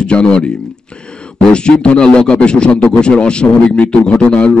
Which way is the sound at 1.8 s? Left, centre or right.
Left.